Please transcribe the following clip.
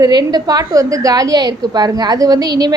2 பாட்டு வந்து காலியாக இருக்குது பாருங்கள். அது வந்து இனிமேல்.